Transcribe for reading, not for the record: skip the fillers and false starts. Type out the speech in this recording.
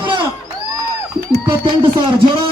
28,000 ಜೋರ.